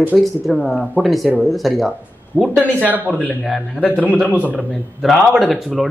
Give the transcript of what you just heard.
போய் கூட்டணி சேருவது சரியா? கூட்டணி சேர போறது இல்லைங்க. நாங்கள் தான் திரும்ப திரும்ப சொல்றோமே, திராவிட கட்சிகளோடு.